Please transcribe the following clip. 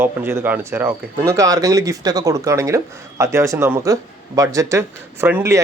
Open ചെയ്ത് കാണിച്ചു തരാം. ഓക്കെ, നിങ്ങൾക്ക് ആർക്കെങ്കിലും ഗിഫ്റ്റൊക്കെ കൊടുക്കുകയാണെങ്കിലും അത്യാവശ്യം നമുക്ക് ബഡ്ജറ്റ് ഫ്രണ്ട്ലി.